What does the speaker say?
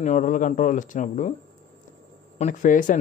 Neutral control వచ్చినప్పుడు మనకి face.